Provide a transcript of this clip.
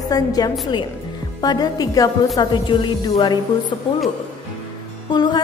James Lin pada 31 Juli 2010. Puluhan